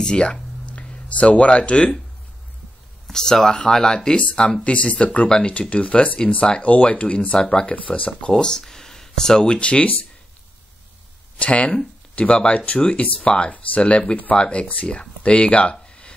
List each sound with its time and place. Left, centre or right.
0.0 s speech: left
3.1 s speech: centre; by 7.2 s left
7.2 s speech: left
8.3 s speech: centre; by 9.9 s left
11.3 s speech: left